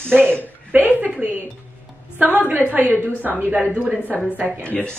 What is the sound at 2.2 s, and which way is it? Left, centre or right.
A woman's voice, right.